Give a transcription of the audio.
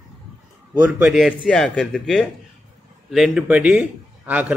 ஒரு படி அரிசி ஆக்கிறதுக்கு 2 படி ஆக்கிற.